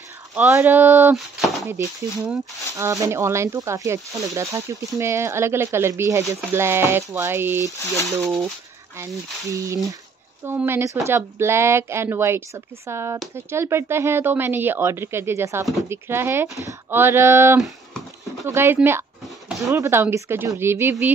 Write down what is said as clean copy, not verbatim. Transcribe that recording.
और मैं देखती हूँ, मैंने ऑनलाइन तो काफ़ी अच्छा लग रहा था क्योंकि इसमें अलग अलग कलर भी है, जैसे black, white, yellow and green. तो मैंने सोचा black and white सबके साथ चल पड़ता है, तो मैंने ये ऑर्डर कर दिया जैसा आपको दिख रहा है। और तो गाइज़ मैं ज़रूर बताऊंगी इसका जो रिव्यू भी।